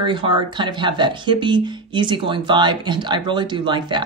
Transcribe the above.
Very hard, kind of have that hippie, easygoing vibe, and I really do like that.